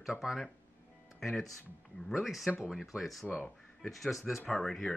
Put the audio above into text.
Up on it, and it's really simple when you play it slow. It's just this part right here.